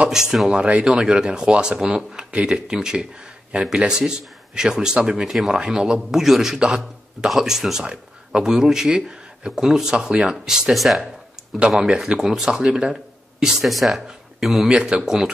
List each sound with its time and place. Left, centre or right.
0.1 s speech: centre
0.6 s speech: right; by 11.1 s centre
11.8 s speech: centre
14.7 s speech: centre